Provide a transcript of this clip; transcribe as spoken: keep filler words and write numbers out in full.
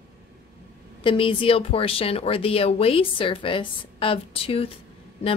The mesial portion or the away surface of tooth